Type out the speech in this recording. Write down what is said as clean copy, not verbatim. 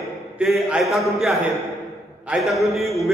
ते आयताकृती आहेत. आयताकृती उभे.